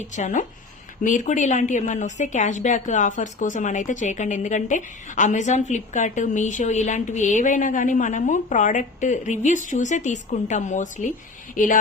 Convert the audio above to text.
ఇచ్చాను. మీరు కూడా ఇలాంటివి ఏమన్నా వస్తే cash back offers కోసం అని అయితే చేయకండి. ఎందుకంటే అమెజాన్, ఫ్లిప్కార్ట్, మీషో ఇలాంటివి ఏవైనా కానీ మనము ప్రోడక్ట్ రివ్యూస్ చూసే తీసుకుంటాం మోస్ట్లీ. ఇలా.